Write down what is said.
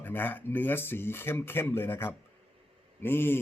เห็นไหมฮะเนื้อสีเข้มๆเลยนะครับ นี่